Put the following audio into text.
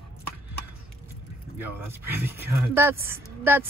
Yo, that's pretty good. That's.